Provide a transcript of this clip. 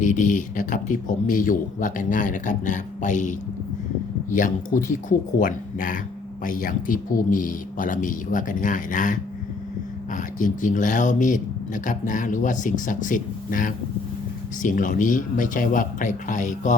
ดีๆนะครับที่ผมมีอยู่ว่ากันง่ายนะครับนะไป ยังผู้ที่คู่ควรนะไปยังที่ผู้มีบารมีว่ากันง่ายนะ จริงๆแล้วมีดนะครับนะหรือว่าสิ่งศักดิ์สิทธิ์นะ สิ่งเหล่านี้ไม่ใช่ว่าใครๆก็